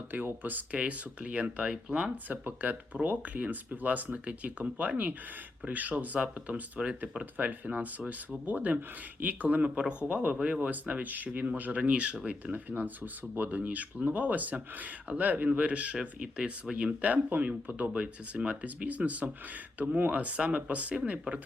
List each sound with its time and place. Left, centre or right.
0.1 s speech: right
0.8 s speech: right
2.2 s speech: right
13.6 s speech: right
16.0 s speech: centre